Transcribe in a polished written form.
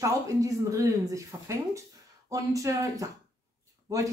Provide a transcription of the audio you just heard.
Staub in diesen Rillen sich verfängt. Und ja, wollte